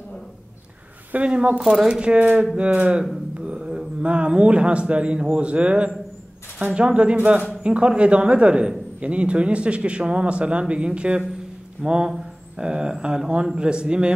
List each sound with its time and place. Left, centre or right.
1.1 s a man's voice: right
1.6 s a man's voice: centre